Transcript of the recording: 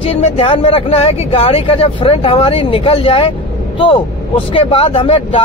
चीज में ध्यान में रखना है कि गाड़ी का जब फ्रंट हमारी निकल जाए तो उसके बाद हमें।